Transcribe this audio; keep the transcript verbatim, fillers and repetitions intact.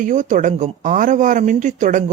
தொடங்கும், ஆரவாரமின்றி தொடங்கும்.